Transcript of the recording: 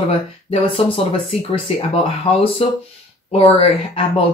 There was some sort of a secrecy about a house or about.